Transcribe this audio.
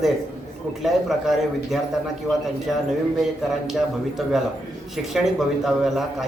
कुठल्याही प्रकारे विद्यार्थ्यांना किंवा त्यांच्या नवी मुंबईकरांच्या भवितव्याला, शैक्षणिक भवितव्याला काही.